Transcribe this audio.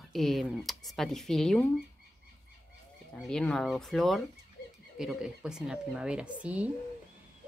Spathiphyllum, que también no ha dado flor, pero que después en la primavera sí.